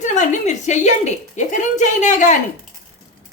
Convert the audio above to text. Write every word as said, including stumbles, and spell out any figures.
మీరు చెయ్యండి ఇక నుంచి అయినా కానీ.